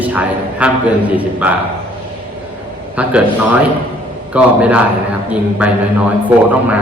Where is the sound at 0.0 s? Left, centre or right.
Centre.